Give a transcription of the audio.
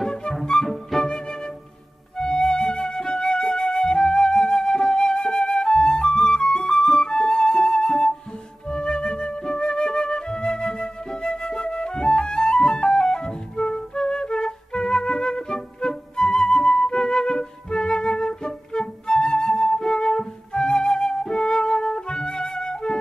(no speech)